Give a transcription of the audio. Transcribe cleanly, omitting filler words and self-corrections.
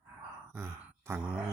ถัง